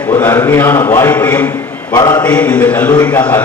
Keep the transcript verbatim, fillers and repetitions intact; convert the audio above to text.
ஒரு அருமையான வாய்ப்பையும் வளத்தையும் இந்த கல்லூரிக்காக.